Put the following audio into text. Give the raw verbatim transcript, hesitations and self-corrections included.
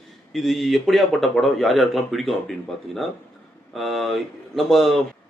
இது எப்படியாப்பட்ட படம், யார் யாருக்கெல்லாம் பிடிக்கும் அப்படின்னு பார்த்தீங்கன்னா, நம்ம.